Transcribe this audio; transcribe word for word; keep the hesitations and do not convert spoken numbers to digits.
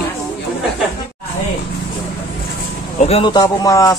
Oke, untuk tahap pemanasan.